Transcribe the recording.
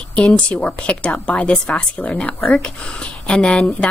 into or picked up by this vascular network. And then